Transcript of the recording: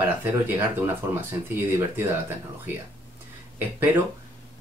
Para haceros llegar de una forma sencilla y divertida la tecnología. Espero.